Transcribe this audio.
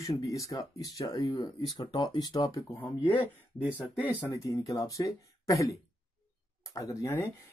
भी इस टॉपिक को हम ये दे सकते हैं, सनती इनकलाब से पहले अगर यानी।